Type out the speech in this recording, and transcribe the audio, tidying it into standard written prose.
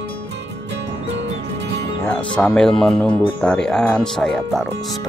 Ya, sambil menunggu tarian saya taruh.